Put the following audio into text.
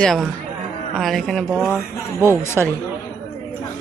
যাওয়া। আর এখানে বর বউ, সরি।